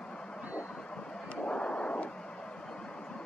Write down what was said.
(no speech)